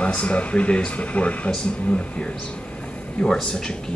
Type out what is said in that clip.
Lasts about 3 days before a crescent moon appears. You are such a geek.